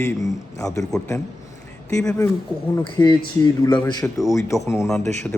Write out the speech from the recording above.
আদর করতেন। তো এইভাবে কখনো খেয়েছি দুলাভাইয়ের সাথে, ওই তখন ওনাদের সাথে।